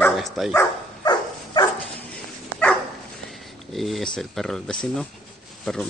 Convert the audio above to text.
Está ahí. Y es el perro del vecino, perro.